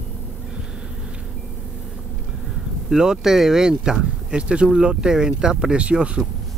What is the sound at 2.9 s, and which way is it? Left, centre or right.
Speech, centre.